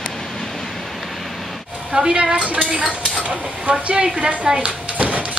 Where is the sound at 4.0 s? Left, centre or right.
Right.